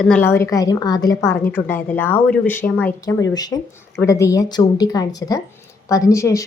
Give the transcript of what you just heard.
എന്നുള്ള ഒരു കാര്യം ആദില പറഞ്ഞിട്ടുണ്ടായിരുന്നില്ല. ആ ഒരു വിഷയമായിരിക്കാം ഒരു പക്ഷേ ഇവിടെ ദിയ ചൂണ്ടിക്കാണിച്ചത്. അപ്പം അതിനുശേഷം.